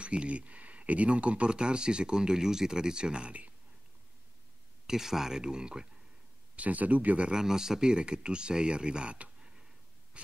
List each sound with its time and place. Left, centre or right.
0.0 s speech: right
4.8 s speech: centre
6.5 s speech: right
7.2 s speech: centre
10.1 s a sound: right